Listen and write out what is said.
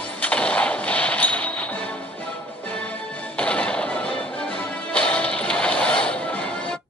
(no speech)